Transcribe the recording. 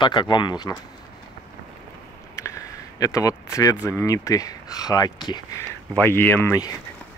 Так, как вам нужно. Это вот цвет знаменитый хаки, военный.